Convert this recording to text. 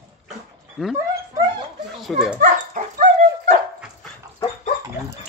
ん？そうだよ。